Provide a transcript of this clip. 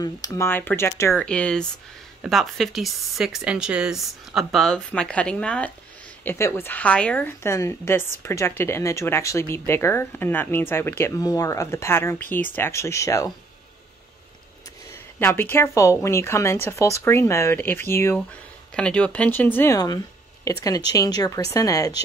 My projector is about 56 inches above my cutting mat. If it was higher, then this projected image would actually be bigger, and that means I would get more of the pattern piece to actually show. Now be careful when you come into full screen mode. If you kind of do a pinch and zoom, it's going to change your percentage.